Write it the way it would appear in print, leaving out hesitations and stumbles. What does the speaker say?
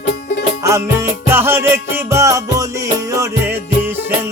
আমি কাহারে কিবা বলি ওরে দিশে।